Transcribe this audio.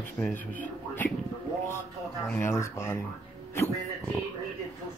Space was running out of his body. Humanity needed to.